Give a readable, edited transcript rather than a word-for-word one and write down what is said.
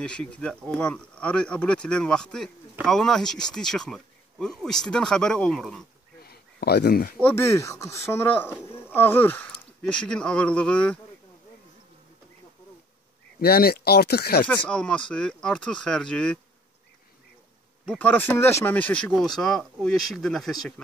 Yeşikdə olan arı abulet eləyən vaxtı alına heç isti çıxmır. O istidən xəbəri olmur onun. Aydındır. O bir, sonra ağır, yeşiyin ağırlığı. Yəni artıq xərc. Nəfəs alması, artıq xərci. Bu parafinləşməmiş yeşik olsa, o yeşik də nəfəs çəkməz.